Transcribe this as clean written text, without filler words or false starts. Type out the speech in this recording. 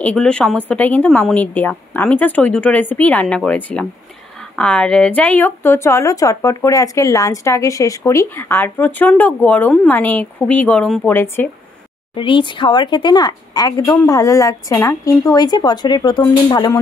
এগুলো সমস্তটাই কিন্তু মামুনির দেয়া। আমি জাস্ট ওই দুটো রেসিপি রান্না করেছিলাম। আর যাই হোক, তো চলো চটপট করে আজকে লাঞ্চটা আগে শেষ করি। আর প্রচণ্ড গরম, মানে খুবই গরম পড়েছে, রিচ খাবার খেতে না একদম ভালো লাগছে না, কিন্তু ওই যে বছরের প্রথম দিন ভালো।